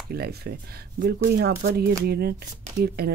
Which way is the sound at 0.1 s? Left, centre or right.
Right.